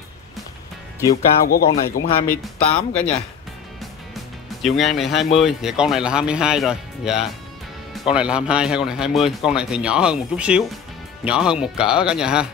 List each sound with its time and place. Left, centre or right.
1.4 s speech: left
2.0 s speech: centre
4.1 s music: centre
5.4 s speech: centre